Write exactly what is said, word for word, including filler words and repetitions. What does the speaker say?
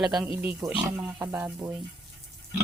Talagang iligo siya, mga kababoy.